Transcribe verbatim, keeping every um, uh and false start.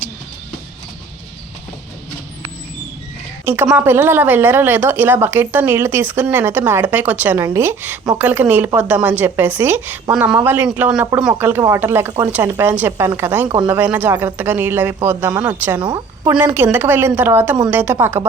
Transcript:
ఇంకా మా పిల్లలు అలా వెళ్ళారో లేదో ఇలా బకెట్తో నీళ్లు తీసుకుని నేనైతే మేడపైకి వచ్చానండి, మొక్కలకి నీళ్ళు పోద్దామని చెప్పేసి. మొన్న అమ్మ వాళ్ళ ఇంట్లో ఉన్నప్పుడు మొక్కలకి వాటర్ లేక కొన్ని చనిపోయాయని చెప్పాను కదా, ఇంకొన్నవైనా జాగ్రత్తగా నీళ్ళు అవి పోద్దామని వచ్చాను. ఇప్పుడు నేను కిందకి వెళ్ళిన తర్వాత ముందైతే పక్క.